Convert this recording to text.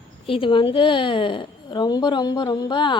இது வந்து ரொம்ப ரொம்ப ரொம்ப.